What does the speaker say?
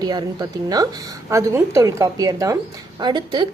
யாருன்னு பார்த்தீங்கன்னா அதுவும் தொல்காப்பியர் தான். அடுத்து